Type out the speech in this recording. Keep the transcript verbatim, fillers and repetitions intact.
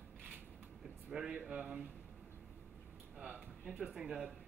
It's very um, uh, interesting that.